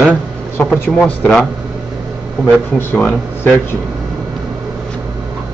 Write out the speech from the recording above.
Só para te mostrar como é que funciona certinho.